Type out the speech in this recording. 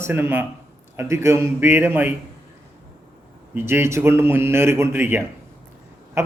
Cinema അതിഗംഭീരമായി വിജയിച്ചുകൊണ്ട് മുന്നേറിക്കൊണ്ടിരിക്കുകയാണ്.